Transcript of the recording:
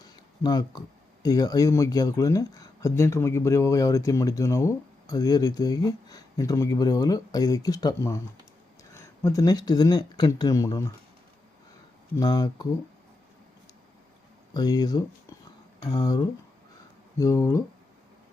4. ಈಗ 5 ಮಗ್ಗಿ ಆದ ಕೂಡಲೇ 18ರ ಮಗ್ಗಿ ಬರೆಯುವಾಗ ಯಾವ ರೀತಿ ಮಾಡಿದ್ವಿ ನಾವು, ಅದೇ ರೀತಿಯಾಗಿ 8ರ ಮಗ್ಗಿ ಬರೆಯುವಾಗಲೂ 5ಕ್ಕೆ ಸ್ಟಾಪ್ ಮಾಡೋಣ. ಮತ್ತು ನೆಕ್ಸ್ಟ್ ಇದನ್ನೇ ಕಂಟಿನ್ಯೂ ಮಾಡೋಣ. 4, 5, 6, 7.